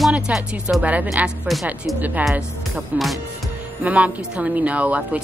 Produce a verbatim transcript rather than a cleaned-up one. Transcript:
Want a tattoo so bad. I've been asking for a tattoo for the past couple months. My mom keeps telling me no, I have to wait.